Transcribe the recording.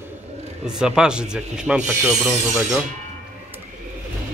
Zaparzyć z jakimś, mam takiego brązowego.